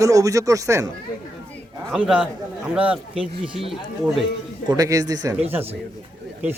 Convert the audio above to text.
কোনো অভিযোগ করছেন? আমরা কেস দিছি কোর্টে। কোর্টে কেস দিছেন? কেস আছে। কেস।